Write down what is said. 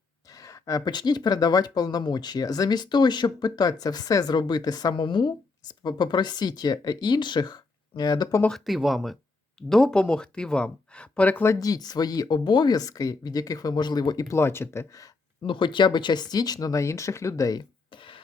Почніть передавати полномочия. Замість того, щоб питатися все зробити самому, попросіть інших допомогти вам. Допомогти вам. Перекладіть свої обов'язки, від яких ви, можливо, і плачете, ну, хоча б частично на інших людей.